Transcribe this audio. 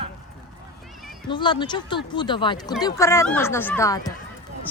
Ну, Влад, ну чого в толпу давати? Куди вперед можна ждати?